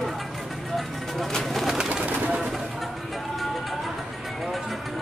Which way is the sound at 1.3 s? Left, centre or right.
Centre.